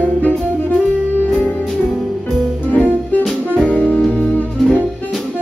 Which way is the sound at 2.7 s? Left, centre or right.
Left.